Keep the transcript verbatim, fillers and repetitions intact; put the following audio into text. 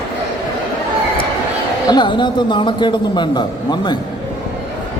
അല്ല, അതിനകത്ത് നാണക്കേടൊന്നും വേണ്ട, വന്നേ.